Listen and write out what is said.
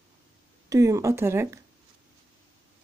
Düğüm atarak.